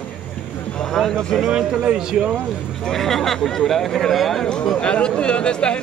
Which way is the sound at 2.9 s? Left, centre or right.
Centre.